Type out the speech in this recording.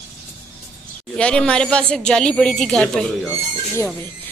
यार ये हमारे पास एक जाली पड़ी थी घर पे, ये भाई।